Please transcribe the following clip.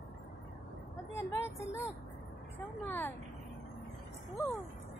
Adrian, Bert, look. Schau mal. Wow.